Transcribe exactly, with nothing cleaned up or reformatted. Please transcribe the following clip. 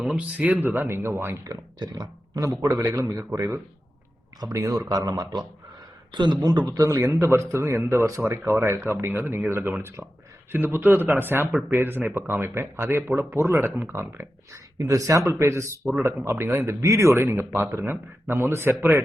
சேர்ந்து தான் நீங்கள் வாங்கிக்கணும், சரிங்களா? அந்த புக்கோட விலைகளும் மிக குறைவு அப்படிங்கிறது ஒரு காரணமாக இருக்கலாம். ஸோ இந்த மூன்று புத்தகங்கள் எந்த வருஷத்துலேருந்து எந்த வருஷம் வரைக்கும் கவர் ஆயிருக்கு அப்படிங்கிறது நீங்கள் இதில் கவனிச்சுக்கலாம். ஸோ இந்த புத்தகத்துக்கான சாம்பிள் பேஜஸ் நான் இப்போ காமிப்பேன். அதே போல் பொருளடக்கம் காமிப்பேன். இந்த சாம்பிள் பேஜஸ் பொருளடக்கம் அப்படிங்கிறத இந்த வீடியோலேயே நீங்கள் பார்த்துருங்க. நம்ம வந்து செப்பரேட்.